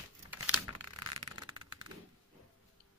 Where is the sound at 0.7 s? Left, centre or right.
Right.